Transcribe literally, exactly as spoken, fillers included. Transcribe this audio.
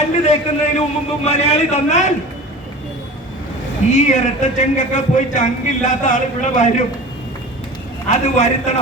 പല്ല് തേക്കുന്നതിന് മുമ്പ് മലയാളി തന്നാൽ ഈ ഇരട്ടച്ചങ്കൊക്കെ പോയി ചങ്കില്ലാത്ത ആൾ ഇവിടെ വരും. അത് വരുത്തണം.